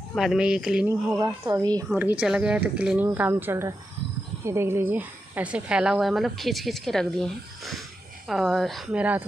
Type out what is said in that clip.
बाद में ये क्लीनिंग होगा। तो अभी मुर्गी चला गया है तो क्लीनिंग काम चल रहा है। ये देख लीजिए ऐसे फैला हुआ है, मतलब खींच खींच के रख दिए हैं। और मेरा।